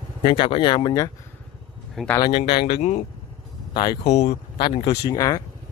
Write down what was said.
Nhân chào cả nhà mình nhé. Hiện tại là Nhân đang đứng tại khu tái định cư Xuyên Á.